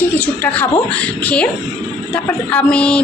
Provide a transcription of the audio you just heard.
কিছুটা খাবো, খেয়ে তারপর আমি।